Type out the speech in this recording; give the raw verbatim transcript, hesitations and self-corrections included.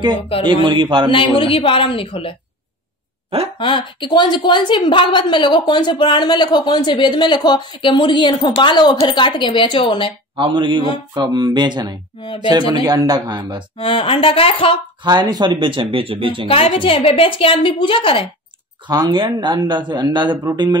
एक मुर्गी फार्म नहीं, मुर्गी फार्म नहीं खोले। हाँ, कि कौन से कौन से भागवत में लिखो, कौन से पुराण में लिखो, कौन से वेद में लिखो कि मुर्गी इनको पालो फिर काट के बेचो उन्हें। हाँ, मुर्गी को हाँ। बेचे नहीं, हाँ, सिर्फ उनके अंडा खाएं बस। हाँ, अंडा काय खाओ? खाए नहीं, सॉरी बेचे बेचे बेचेंगे। काय बेचे? बे, बेच के आदमी पूजा करे? खाएंगे अंडा से, अंडा से प्रोटीन।